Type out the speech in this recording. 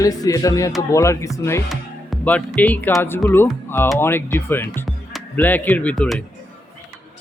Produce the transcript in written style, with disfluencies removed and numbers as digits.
এটা নিয়ে তো বলার কিছু নেই, বাট এই কাজগুলো অনেক ডিফারেন্ট, ব্ল্যাকের ভিতরে।